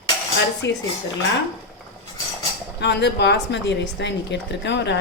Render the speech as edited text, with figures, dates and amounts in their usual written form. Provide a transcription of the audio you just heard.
அரிசியை சேர்த்துடலாம். நான் வந்து பாஸ்மதி ரைஸ் தான் இன்றைக்கி எடுத்திருக்கேன். ஒரு